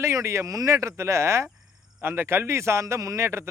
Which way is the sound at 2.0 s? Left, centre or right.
Right.